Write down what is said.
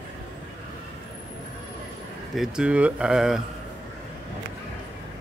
They do.